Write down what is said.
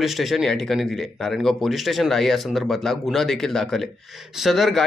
Police station या ठिकाणी दिले. नारायणगाव पोलीस स्टेशनला या संदर्भातला गुन्हा देखील दाखल आहे. सदर गाडी.